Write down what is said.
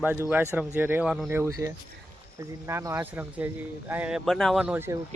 બાજુ આશ્રમ છે, રહેવાનું ને એવું છે. હજી નાનો આશ્રમ છે, હજી અહીંયા બનાવવાનો છે એવું.